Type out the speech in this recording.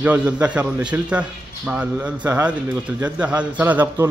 جوز الذكر اللي شلته مع الأنثى هذه اللي قلت الجدة، هذه ثلاثة بطون.